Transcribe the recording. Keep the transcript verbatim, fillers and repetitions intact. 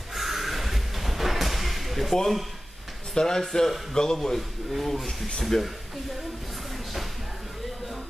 Иппон, старайся головой, ручки к себе.